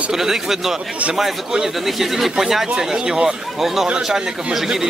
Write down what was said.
То для них, видно, немає законів, для них є тільки поняття їхнього головного начальника в Межигір'ї.